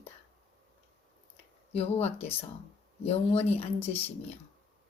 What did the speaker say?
여호와께서 영원히 앉으시며.